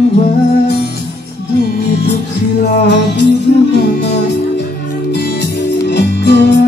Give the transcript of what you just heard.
Dungi dupsila dudunganga.